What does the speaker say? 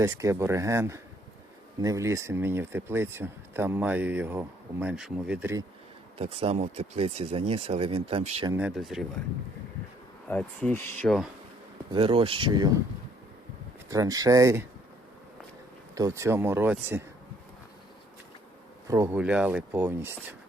Одеський абориген. Не вліз він мені в теплицю, там маю його у меншому відрі. Так само в теплиці заніс, але він там ще не дозріває. А ті, що вирощую в траншеї, то в цьому році прогуляли повністю.